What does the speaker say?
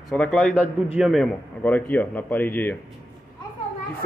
Só da claridade do dia mesmo, ó. Agora aqui, ó, na parede aí, ó.